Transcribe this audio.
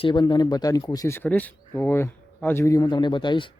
એ પણ તમને બતાવવાની કોશિશ કરીશ. તો આ જ વિડીયોમાં તમને બતાવીશ.